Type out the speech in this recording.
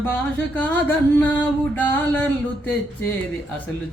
భాష కాదన్నావు, డాలర్లు తెచ్చేది అసలు.